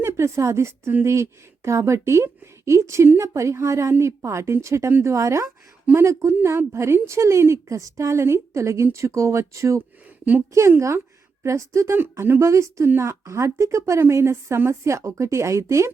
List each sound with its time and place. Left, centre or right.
0.0 s a woman's voice: right